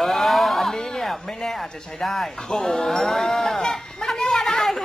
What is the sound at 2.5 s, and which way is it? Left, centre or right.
Sheep, centre.